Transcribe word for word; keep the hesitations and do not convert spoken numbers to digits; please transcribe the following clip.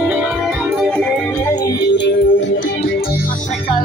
Hace calor.